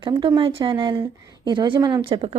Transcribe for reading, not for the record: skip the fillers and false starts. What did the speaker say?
Welcome to my channel. ఈరోజు మనం.